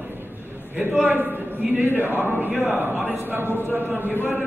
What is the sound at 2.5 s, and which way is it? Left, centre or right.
Speech, right.